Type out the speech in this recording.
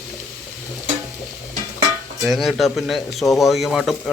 തേങ്ങ ഇട്ടാൽ പിന്നെ സ്വാഭാവികമായിട്ടും.